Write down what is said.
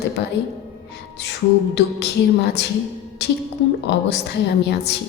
পারে সুখ দুঃখের মাঝে ঠিক কোন অবস্থায় আমি আছি।